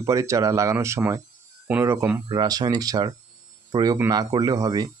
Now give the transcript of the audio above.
সুপারির চারা লাগানোর সময় কোনো রকম রাসায়নিক সার প্রয়োগ না করলেও হবে।